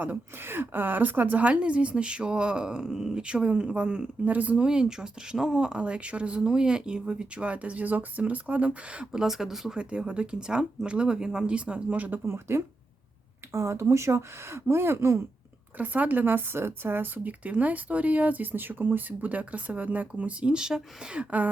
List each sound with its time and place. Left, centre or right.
0.0 s a woman's voice: right; by 9.2 s centre
9.2 s speech: centre
9.7 s speech: centre
12.2 s speech: right
15.8 s speech: right
17.4 s a woman's voice: right